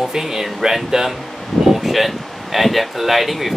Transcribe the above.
Moving in random motion and they're colliding with